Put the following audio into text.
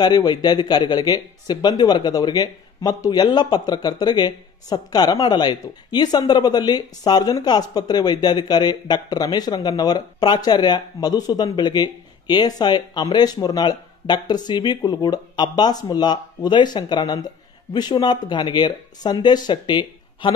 ವೈದ್ಯಾಧಿಕಾರಿಗಳಿಗೆ, ಸಿಬ್ಬಂದಿ ವರ್ಗದವರಿಗೆ ಮತ್ತು ಎಲ್ಲ ಪತ್ರಕರ್ತರಿಗೆ ಸತ್ಕಾರ ಮಾಡಲಾಯಿತು. ಈ ಸಂದರ್ಭದಲ್ಲಿ ಸಾರ್ವಜನಿಕ ಆಸ್ಪತ್ರೆ ವೈದ್ಯಾಧಿಕಾರಿ ಡಾಕ್ಟರ್ ರಮೇಶ್ ರಂಗನ್ನವರ್, ಪ್ರಾಚಾರ್ಯ Madhusudan Bilagi, ASI Amaresh Murnal, doctor CB Kulgud, Abbas Mulla, Uday Shankaranand, Vishwanath Ghaniger, Sandesh Shetty.